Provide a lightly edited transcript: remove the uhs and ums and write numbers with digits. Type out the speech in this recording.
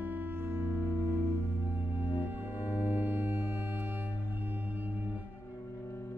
(no speech)